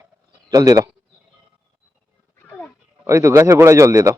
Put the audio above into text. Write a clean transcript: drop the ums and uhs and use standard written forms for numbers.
জল দিয়ে দাও, ওই তো গাছের গোড়ায় জল দিয়ে দাও।